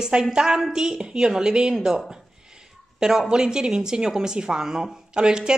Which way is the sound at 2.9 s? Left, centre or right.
Centre.